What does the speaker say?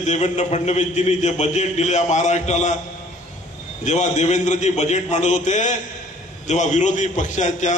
देवेंद्र फडणवीसजींनी जे budget दिले या महाराष्ट्राला, जेव्हा देवेंद्रजी बजेट मांडत होते तेव्हा विरोधी पक्षाच्या.